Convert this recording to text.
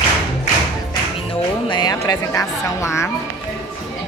Já terminou, né, a apresentação lá.